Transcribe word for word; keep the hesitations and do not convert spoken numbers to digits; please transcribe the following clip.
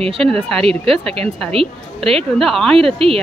இந்த சாரீ இருக்குது. Second sari rate வந்து ஆயிரத்தி.